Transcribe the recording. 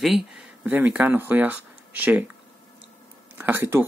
V, ומכאן נוכיח שהחיתוך.